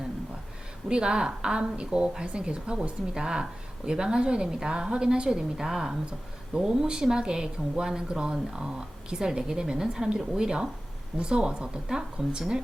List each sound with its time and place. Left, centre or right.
0.9 s speech: right